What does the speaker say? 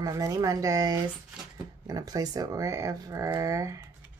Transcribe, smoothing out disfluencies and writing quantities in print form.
My Mini Mondays. I'm gonna place it wherever.